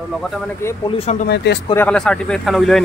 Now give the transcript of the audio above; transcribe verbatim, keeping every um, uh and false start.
লগতে মানে কি পলিউশ্যনটো মানে টেষ্ট কৰি কালে চাৰ্টিফিকেটখন উলিয়াই।